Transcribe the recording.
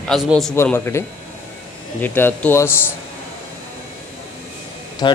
Ajmal super মার্কেটে, যেটা তোয়াস।